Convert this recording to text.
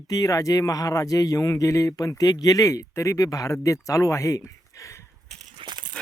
ती राजे महाराजे येऊन गेले, पण ते गेले तरी बी भारत देश चालू आहे.